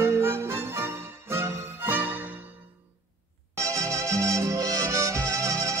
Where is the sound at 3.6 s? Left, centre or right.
Right.